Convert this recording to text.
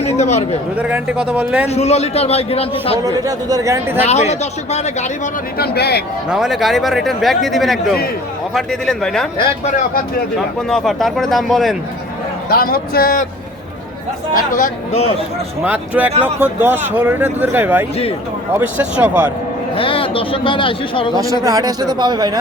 নিতে পারবে। দুধের গ্যারান্টি কত বললেন? 16 লিটার ভাই গ্যারান্টি থাকবে। 16 লিটার দুধের গ্যারান্টি থাকবে। না হলে দর্শক ভাইয়ের গাড়ি ভাড়া রিটার্ন ব্যাক। না হলে গাড়ি ভাড়া রিটার্ন ব্যাক দিয়ে দিবেন একদম। অফার দিয়ে দিলেন ভাই না? একবারে অফার দিয়ে দিলাম। সম্পূর্ণ অফার। তারপরে দাম বলেন। দাম হচ্ছে 1,10,000। মাত্র 1,10,000, 16 লিটার দুধের গাড়ি ভাই। জি। অবিশ্বাস্য অফার। হ্যাঁ, দর্শক ভাইরা এসে সরজমিনে দর্শকরা হাটে আসলে তো পাবে ভাই না?